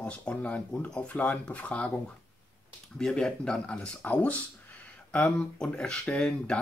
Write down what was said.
Aus Online- und Offline-Befragung. Wir werten dann alles aus und erstellen dann